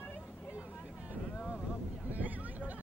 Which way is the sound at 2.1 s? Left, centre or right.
Right.